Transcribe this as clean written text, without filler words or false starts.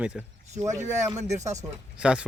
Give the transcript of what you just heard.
इथं? शिवाजी व्यायाम मंदिर, सासवड. सासवड.